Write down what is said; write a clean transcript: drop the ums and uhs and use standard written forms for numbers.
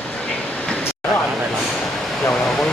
又可以。